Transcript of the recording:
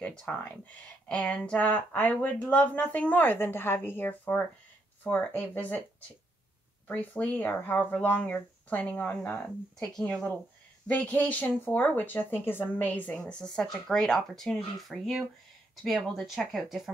Good time. And I would love nothing more than to have you here for a visit briefly, or however long you're planning on taking your little vacation for, which I think is amazing. This is such a great opportunity for you to be able to check out different